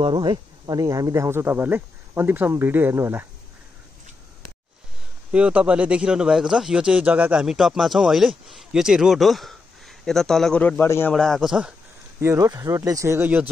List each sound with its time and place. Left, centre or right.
0.2 s speech: right
5.3 s speech: centre
7.5 s speech: centre
10.8 s a man's voice: left
11.1 s speech: centre
12.4 s speech: right